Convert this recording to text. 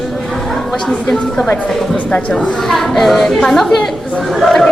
właśnie zidentyfikować z taką postacią. Panowie, tak.